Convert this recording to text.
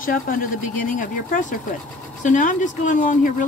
Up under the beginning of your presser foot. So now I'm just going along here really